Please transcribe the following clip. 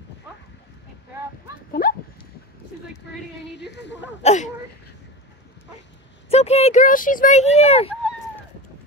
Come on. She's like, Birdie, I need you for moral support. It's okay, girl. She's right here.